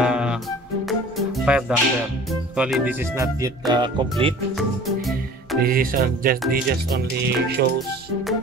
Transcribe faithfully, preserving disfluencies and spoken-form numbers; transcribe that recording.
Fire damper. Actually, this is not yet uh, complete. This is uh, just this just only shows.